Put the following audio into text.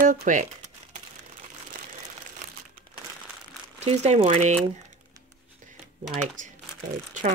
Real quick. Tuesday morning, liked. So